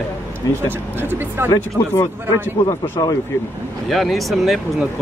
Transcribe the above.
Niste? Treći put vam spašavaju firmu. Ja nisam nepoznat.